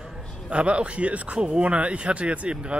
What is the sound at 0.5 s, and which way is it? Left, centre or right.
A man's voice, right.